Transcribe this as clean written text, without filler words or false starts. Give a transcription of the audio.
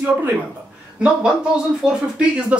You have to remember. Now 1450 is the